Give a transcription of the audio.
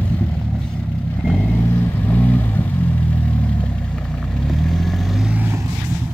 (no speech)